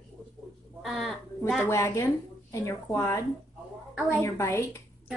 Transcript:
With the wagon and your quad and your bike.